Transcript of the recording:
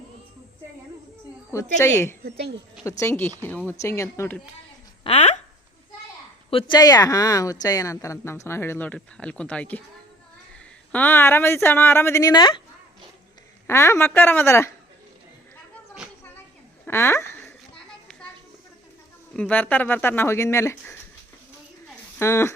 ಹುಚ್ಚಯ್ಯ. ಹುಚ್ಚಂಗಿ. ಹುಚ್ಚಂಗಿ, ಹುಚ್ಚಂಗಿ ಅಂತ ನೋಡ್ರಿ. ಆ ಹುಚ್ಚಯ್ಯ, ಹಾಂ, ಹುಚ್ಚಯ್ಯನ ಅಂತಾರಂತ ನಮ್ಮ ಸಣ್ಣ ಹೇಳಿದ್ ನೋಡ್ರಿ. ಅಲ್ಲಿ ಕುಂತಾಳಿಕಿ. ಹಾಂ, ಆರಾಮದಿ ಸಣ್ಣ? ಆರಾಮದಿ ನೀನು? ಹಾಂ, ಮಕ್ಕ ಆರಾಮದಾರ? ಹಾಂ, ಬರ್ತಾರ ಬರ್ತಾರ, ನಾ ಹೋಗಿದ ಮೇಲೆ. ಹಾಂ.